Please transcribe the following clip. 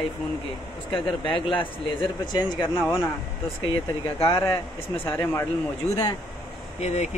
IPhone के, उसका अगर back glass laser पर चेंज करना हो ना तो उसका ये तरीक़ाकार है। इसमें सारे मॉडल मौजूद हैं। ये देखें।